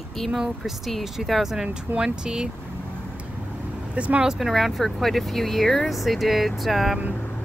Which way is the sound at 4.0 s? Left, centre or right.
Right.